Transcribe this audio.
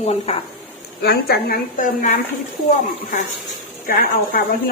วนค่ะ หลังจากนั้นเติมน้ำให้ท่วมค่ะกะเอาค่ะว่า